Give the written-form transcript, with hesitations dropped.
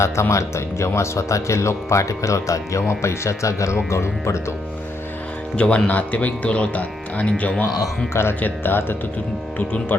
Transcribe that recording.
लाथा मारतं, जेव्हा स्वतःचे लोक पाठ फिरवतात, जेव्हा पैशाचा गर्व गळून पडतो, जेव्हा नातेवाईक दुरावतात आणि जेव्हा अहंकाराचे दात तुटून तुटून पडतात.